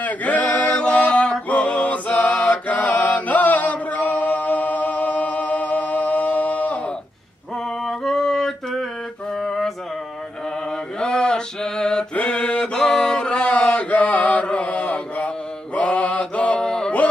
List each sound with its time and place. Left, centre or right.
0.0 s male singing: left
2.5 s chant: left
7.8 s a sound: centre
9.4 s music: centre
11.0 s mantra: centre
16.6 s music: centre